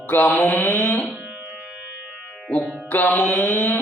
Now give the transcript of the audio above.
உக்கமும் உக்கமும்.